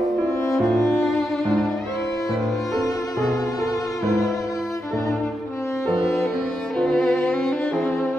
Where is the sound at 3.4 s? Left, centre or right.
Left.